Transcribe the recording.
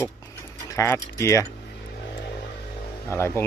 พวกคลัตช์เกียร์ อะไรพวก